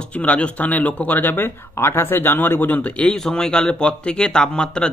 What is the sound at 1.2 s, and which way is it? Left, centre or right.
Speech, left.